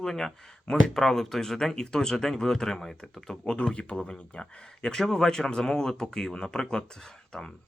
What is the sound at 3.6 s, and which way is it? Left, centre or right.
Speech, left.